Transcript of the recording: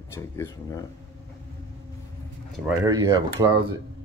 Check this one out. So right here you have a closet.